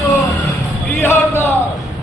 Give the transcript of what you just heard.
ಬಿಹಾರದ.